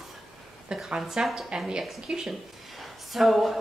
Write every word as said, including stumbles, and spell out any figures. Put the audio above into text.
The concept and the execution. So.